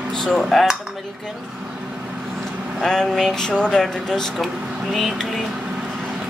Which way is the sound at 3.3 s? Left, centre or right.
Centre.